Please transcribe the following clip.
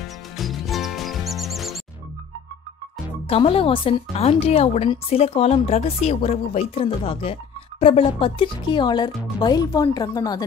கமலஹாசன் ஆண்ட்ரியாவுடன் சில காலம் ரகசிய உறவு வைத்திருந்ததாக பிரபல பத்திரிகையாளர் பயில்வான் ரங்கநாதன்.